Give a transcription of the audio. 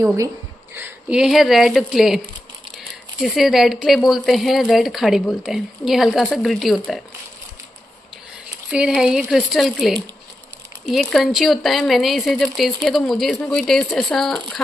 होगी। ये है रेड क्ले, जिसे रेड क्ले बोलते हैं, रेड खाड़ी बोलते हैं। ये हल्का सा ग्रिटी होता है। फिर है ये क्रिस्टल क्ले, ये क्रंची होता है। मैंने इसे जब टेस्ट किया तो मुझे इसमें कोई टेस्ट ऐसा